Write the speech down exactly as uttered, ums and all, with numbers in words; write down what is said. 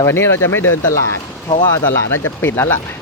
แต่วันนี้เราจะไม่เดินตลาด เพราะว่าตลาดน่าจะปิดแล้วล่ะ